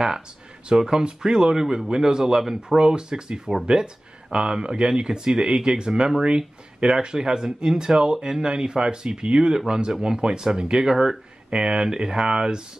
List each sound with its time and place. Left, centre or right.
0.7 s speech: centre